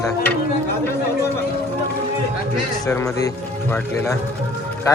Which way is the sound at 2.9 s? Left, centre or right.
Centre.